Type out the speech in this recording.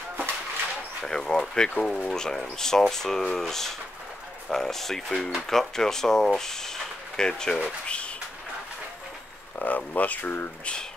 They have a lot of pickles and sauces, seafood cocktail sauce, ketchups, mustards.